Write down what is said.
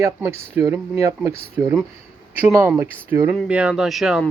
Yapmak istiyorum. Bunu yapmak istiyorum. Şunu almak istiyorum. Bir yandan şey almak.